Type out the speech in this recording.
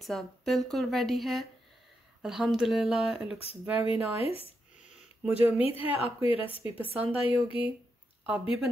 बिल्कुल रेडी है। अल्हम्दुलिल्लाह, it looks very nice. मुझे उम्मीद है आपको ये रेसिपी पसंद आई होगी। आप भी।